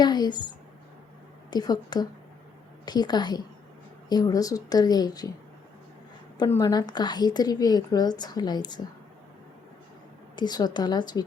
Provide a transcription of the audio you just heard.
आहेस? ती फक्त ठीक आहे एवढंच उत्तर द्यायची, पण मनात काहीतरी वेगळंच हलायचं. ती स्वतःलाच.